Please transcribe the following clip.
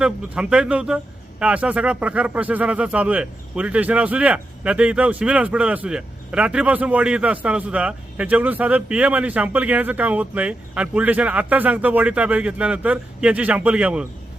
थांबता येत नव्हतं. असा सगळा प्रकार प्रशासनाचा चालू आहे. पोलीस स्टेशन असू द्या नाही तर इथं सिव्हिल हॉस्पिटल असू द्या, रात्रीपासून बॉडी इथं असताना सुद्धा ह्यांच्याकडून साधं पीएम आणि शॅम्पल घेण्याचं काम होत नाही आणि पोलीस स्टेशन आता सांगतं बॉडी ताब्यात घेतल्यानंतर की यांची शॅम्पल घ्या म्हणून.